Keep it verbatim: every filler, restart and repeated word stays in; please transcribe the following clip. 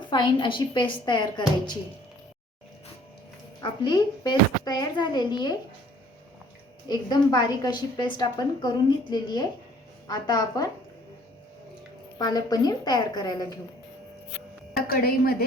Fine अशी paste तयार करायची. आपली पेस्ट तयार झालेली आहे. एकदम बारीक अशी पेस्ट आपण करून घेतलेली आहे. आता आपण पालक पनीर तयार करायला घेऊ. कढईमध्ये.